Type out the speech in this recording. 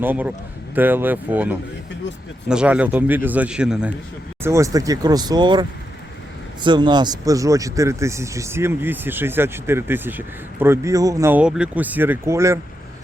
Номеру телефону. На жаль, автомобіль зачинений. Це ось такий кросовер. Це в нас Peugeot 4007, 264 тисячі пробігу, на обліку, сірий колір.